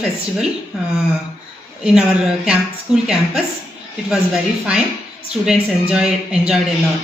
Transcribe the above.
Festival in our school campus. It was very fine. Students enjoyed a lot.